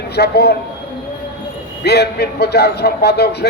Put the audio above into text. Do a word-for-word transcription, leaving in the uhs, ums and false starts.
স্বপন, বিএনপির প্রচার সম্পাদক।